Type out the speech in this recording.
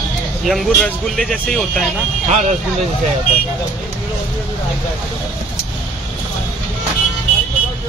ये अंगूर रसगुल्ले जैसे ही होता है ना? हाँ, रसगुल्ले जैसे आता है।